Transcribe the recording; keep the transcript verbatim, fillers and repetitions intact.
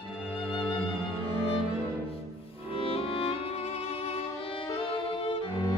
(no speech)